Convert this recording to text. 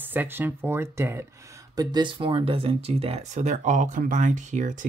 Section for debt, but this form doesn't do that. So they're all combined here.